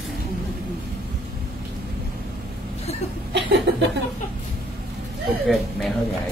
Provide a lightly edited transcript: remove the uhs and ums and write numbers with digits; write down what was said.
Ok, mẹ hơi ngại.